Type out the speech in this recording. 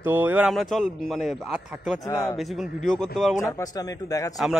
তো এবার আমরা চল, মানে আর থাকতে পারছি না, বেশিক্ষণ ভিডিও করতে পারবো না। চারপাশটা আমি একটু দেখাচ্ছি। আমরা।